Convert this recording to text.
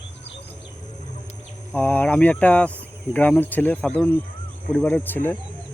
আর আমি একটা গ্রামের ছেলে, সাধারণ পরিবারের ছেলে।